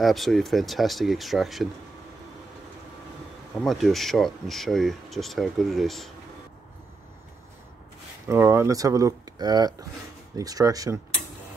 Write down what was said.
Absolutely fantastic extraction. I might do a shot and show you just how good it is. Alright, let's have a look at the extraction.